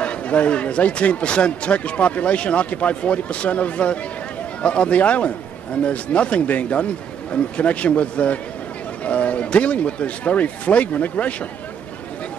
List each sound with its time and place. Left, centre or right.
0.0 s a man's voice: left